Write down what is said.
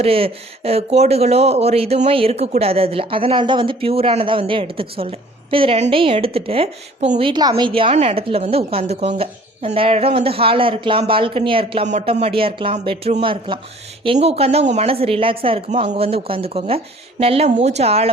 ஒரு கோடுகளோ ஒரு இதுவுமே இருக்கக்கூடாது அதில். அதனால தான் வந்து பியூரானதாக வந்து எடுத்துக்க சொல்கிறேன். இப்போ இது ரெண்டையும் எடுத்துகிட்டு இப்போ உங்கள் வீட்டில் அமைதியான இடத்துல வந்து உட்காந்துக்கோங்க. அந்த இடம் வந்து ஹாலாக இருக்கலாம், பால்கனியாக இருக்கலாம், மொட்டை மாடியாக இருக்கலாம், பெட்ரூமாக இருக்கலாம். எங்கே உட்காந்தா உங்கள் மனசு ரிலாக்ஸாக இருக்குமோ அங்கே வந்து உட்காந்துக்கோங்க. நல்லா மூச்சு ஆழ.